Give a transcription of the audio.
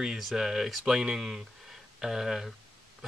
Explaining.